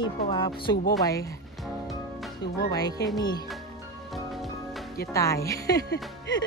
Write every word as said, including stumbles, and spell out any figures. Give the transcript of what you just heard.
เพราะว่าสู้บ่ไหวค่ะ สู้บ่ไหวเคมี จะตาย